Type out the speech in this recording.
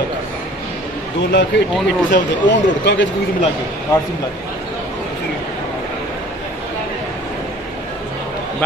2,87 on road, कागज कुगज मिला के, RC मिला के।